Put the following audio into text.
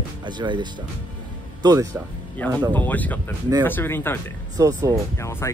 味わいでした。どうでした？いや、本当美味しかったですね。久しぶりに食べて。そうそう。いや、もう最